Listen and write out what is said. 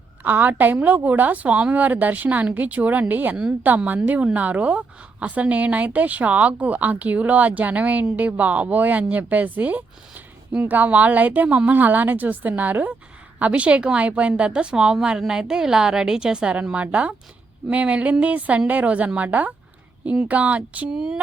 ఆ టైంలో కూడా స్వామివారి దర్శనానికి చూడండి ఎంతమంది ఉన్నారో. అసలు నేనైతే షాకు, ఆ క్యూలో ఆ జనం ఏంటి బాబోయ్ అని చెప్పేసి. ఇంకా వాళ్ళైతే మమ్మల్ని అలానే చూస్తున్నారు. అభిషేకం అయిపోయిన తర్వాత స్వామివారిని అయితే ఇలా రెడీ చేశారనమాట. మేము వెళ్ళింది సండే రోజు అనమాట. ఇంకా చిన్న